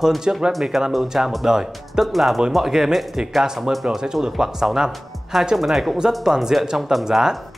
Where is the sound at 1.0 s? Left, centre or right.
Centre.